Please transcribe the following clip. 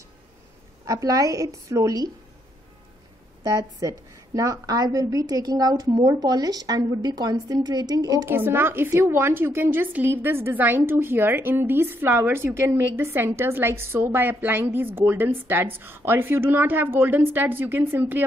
Apply it slowly. That's it. Now I will be taking out more polish and would be concentrating it. Okay, so now if you want, you can just leave this design to here. In these flowers, you can make the centers like so by applying these golden studs, or if you do not have golden studs, you can simply